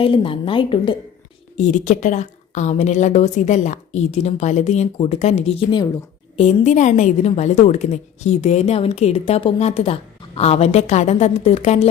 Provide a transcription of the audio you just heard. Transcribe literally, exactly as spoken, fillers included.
നന്നായിട്ടുണ്ട്. ഇരിക്കട്ടടാ, അവനുള്ള ഡോസ് ഇതല്ല, ഇതിനും വലുത് ഞാൻ കൊടുക്കാനിരിക്കുന്നേ ഉള്ളൂ. എന്തിനാണ് ഇതിനും വലുത് കൊടുക്കുന്നത്? ഇത് തന്നെ അവനക്ക് എടുത്താ പൊങ്ങാത്തതാ. അവന്റെ കടം തന്ന് തീർക്കാനുള്ള.